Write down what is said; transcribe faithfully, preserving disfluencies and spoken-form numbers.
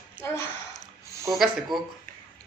Coke আছে, Coke.